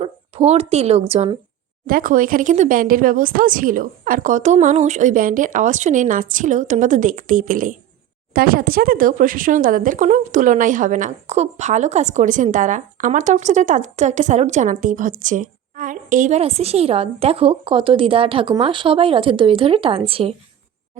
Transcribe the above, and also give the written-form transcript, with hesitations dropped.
ভর্তি লোকজন। দেখো এখানে কিন্তু ব্যান্ডের ব্যবস্থাও ছিল, আর কত মানুষ ওই ব্যান্ডের আওয়াজ শুনে নাচছিল, তোমরা তো দেখতেই পেলে। তার সাথে সাথে তো প্রশাসন দাদাদের কোনো তুলনাই হবে না, খুব ভালো কাজ করেছেন তারা। আমার তরফ থেকে তাদের তো একটা স্যালুট জানাতেই হচ্ছে। আর এইবার আছে সেই রথ। দেখো কত দিদা ঠাকুমা সবাই রথের দড়ি ধরে টানছে।